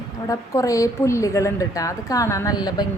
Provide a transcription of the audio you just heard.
അവിടെ കുറേ പുല്ലുകളുണ്ട് കേട്ടോ. അത് കാണാൻ നല്ല ഭംഗി.